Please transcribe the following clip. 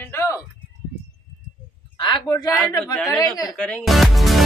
तो आग बुझ जाए तो फिर करेंगे।